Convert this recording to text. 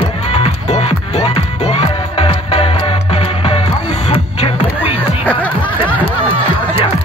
성숙해 보이지만.